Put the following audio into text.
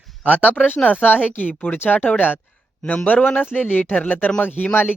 आता प्रश्न असा आहे की पुढच्या आठवड्यात नंबर 1 असलेली ठरलं तर मग ही मालिका.